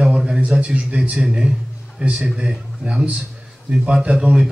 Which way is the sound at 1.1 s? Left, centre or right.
Centre.